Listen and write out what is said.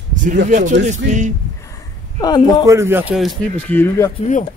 C'est l'ouverture d'esprit. Oh non. Pourquoi l'ouverture d'esprit? Parce qu'il y a l'ouverture.